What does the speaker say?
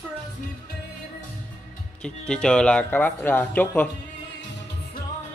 Chỉ chờ là các bác ra chốt thôi.